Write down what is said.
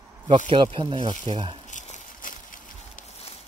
몇 개가 폈네, 몇 개가.